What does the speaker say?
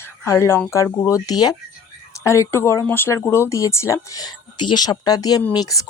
আর লঙ্কার গুঁড়ো দিয়ে, আর একটু গরম মশলার গুঁড়োও দিয়েছিলাম, দিয়ে সবটা দিয়ে মিক্স।